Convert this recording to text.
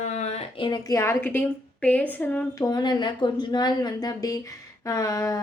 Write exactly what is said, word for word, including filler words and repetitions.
எனக்கு யாருக்கிட்டேயும் பேசணும்னு தோணலை. கொஞ்ச நாள் வந்து அப்படி.